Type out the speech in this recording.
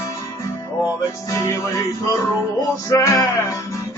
Олексівий друже.